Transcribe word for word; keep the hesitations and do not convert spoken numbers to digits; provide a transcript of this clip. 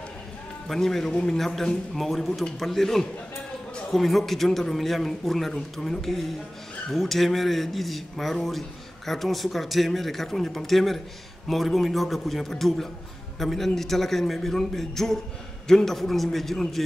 Banni mai ɗo bo min habdan mawri bo to balɗe ɗon ko min hokki jonta ɗo min yaha min ɓurna ɗum. To min hokki buhu temere ɗiɗi marori, carton sukar temere, carton nyebbam temere, mawri bo min ɗo habda kuje mai pat double, ngam min andi talaka en mai ɓe ɗon ɓe jur jonta fu ɗon himɓeji ɗon je.